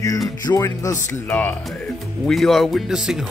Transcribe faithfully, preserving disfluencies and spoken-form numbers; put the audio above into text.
You joining us live, we are witnessing.